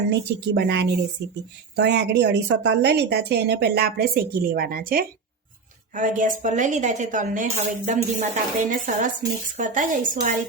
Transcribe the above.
તલની ચીક્કી બનાવવાની રેસીપી. તો અહીંયા આગળ 250 તલ લઈ લીધા છે, એને પહેલાં આપણે શેકી લેવાના છે. હવે ગેસ પર લઈ લીધા છે તલને. હવે એકદમ ધીમા તાપે એને સરસ મિક્સ કરતા જઈશું આ રીતે.